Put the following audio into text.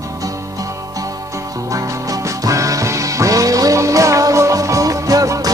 နေဝင်ရကိုပူဖြတ်။